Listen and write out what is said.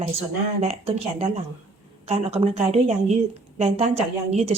ไหล่ส่วนหน้าและต้นแขนด้านหลัง การออกกำลังกายด้วยยางยืด แรงต้านจากยางยืดจะ